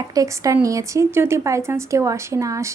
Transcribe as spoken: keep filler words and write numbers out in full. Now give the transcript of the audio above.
একটা এক্সট্রা নিয়েছি, যদি বাই চান্স কেউ আসে না আসে।